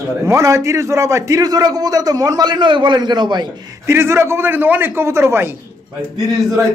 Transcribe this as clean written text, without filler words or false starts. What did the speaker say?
মনে হয় 30 জোড়া ভাই। 30 জোড়া কবুতর তো মন মালিন্য হয়ে বলেন কেন ভাই? 30 জোড়া কবুতর কিন্তু অনেক কবুতর ভাই। ভাই 30 জোড়াই।